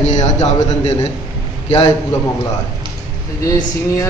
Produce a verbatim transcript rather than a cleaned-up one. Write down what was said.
आज आवेदन देने, क्या है पूरा मामला है? ये सीनियर।